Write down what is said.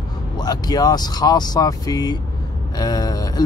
وأكياس خاصة في.